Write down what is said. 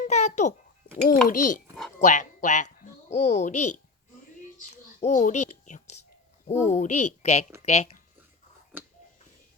또 오리 꽉꽉 오리 오리 여기 오리 꽥꽥.